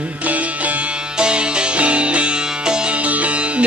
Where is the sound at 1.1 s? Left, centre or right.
Right.